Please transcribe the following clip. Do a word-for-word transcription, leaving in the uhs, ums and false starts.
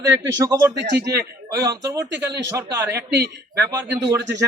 একটি সুখবর দিচ্ছি যে ওই অন্তর্বর্তীকালীন সরকার একটি ব্যাপার কিন্তু করেছে।